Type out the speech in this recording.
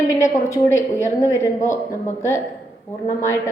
പിന്നെ കുറച്ചുകൂടി ഉയർന്നു വരുമ്പോൾ നമുക്ക് പൂർണ്ണമായിട്ട്.